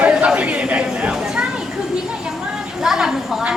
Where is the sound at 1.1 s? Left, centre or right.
Centre.